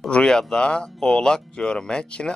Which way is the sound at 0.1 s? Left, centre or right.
Left.